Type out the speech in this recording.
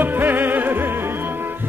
Perei.